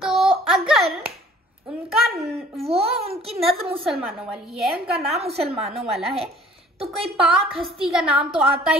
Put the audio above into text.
तो अगर उनकी नज़्म मुसलमानों वाली है, उनका नाम मुसलमानों वाला है, तो कोई पाक हस्ती का नाम तो आता।